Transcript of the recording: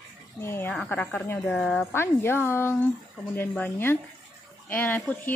Nih ya, akar-akarnya udah panjang, kemudian banyak. And I put here.